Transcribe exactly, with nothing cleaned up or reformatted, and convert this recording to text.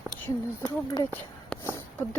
Чи не зроблять.